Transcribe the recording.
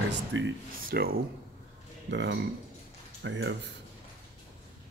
Is the throw that I have.